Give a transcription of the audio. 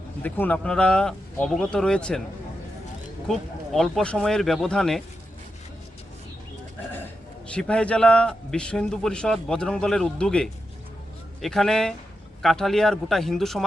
দেখুন, আপনারা অবগত রয়েছেন, খুব অল্প সময়ের ব্যবধানে সিপাহীজলা বিশ্ব হিন্দু পরিষদ বজরং দলের উদ্যোগে এখানে কাঠালিয়ার গোটা হিন্দু সমাজ।